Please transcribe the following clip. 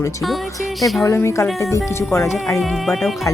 পড়েছিল, তাই ভাবলাম এই কালারটা দিয়ে কিছু করা যাক। আর এই ডিব্বাটাও খালি।